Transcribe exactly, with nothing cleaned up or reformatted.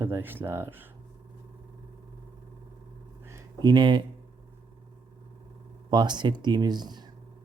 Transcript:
Arkadaşlar, yine bahsettiğimiz.